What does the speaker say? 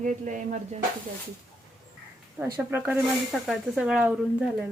घेतलं इमर्जन्सीसाठी. तर अशा प्रकारे माझं सकाळचं सगळं आवरून झालेलं.